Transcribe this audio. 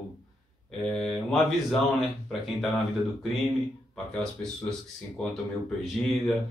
Uma visão, né, para quem está na vida do crime, para aquelas pessoas que se encontram meio perdidas.